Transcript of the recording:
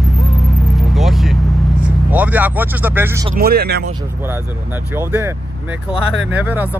U Dohi. Ovde ako hoćeš da bežiš od Murije, ne možeš, burazeru. Znači ovde je McLaren Evera za